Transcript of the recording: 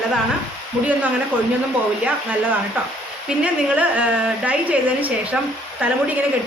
നല്ലതാണ്. മുടിയൊന്നും അങ്ങനെ കൊഴിഞ്ഞൊന്നും പോവില്ല, നല്ലതാണ് കേട്ടോ. പിന്നെ നിങ്ങൾ ഡൈ ചെയ്തതിന് ശേഷം തലമുടി ഇങ്ങനെ കെട്ടി